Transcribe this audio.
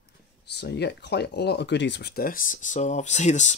So you get quite a lot of goodies with this. So obviously this